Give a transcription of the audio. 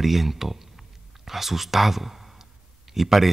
Asustado, y